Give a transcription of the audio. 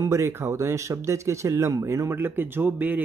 રેખાઓ, તો અહીંયા શબ્દ જ કે છે લંબ, એનો મતલબ કે જો બે